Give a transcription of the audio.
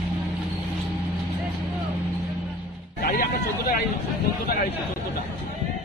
গাড়ি আপনার 14টা গাড়ি, 14টা গাড়ি, 14টা।